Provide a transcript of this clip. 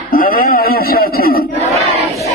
नव्या आयुष्याची.